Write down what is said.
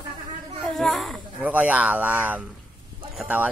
Ora. Engko kaya alam. Ketawa.